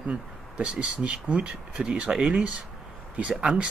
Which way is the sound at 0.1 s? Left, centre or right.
Right.